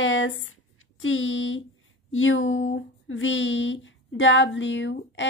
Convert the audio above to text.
S, T, U, V, W,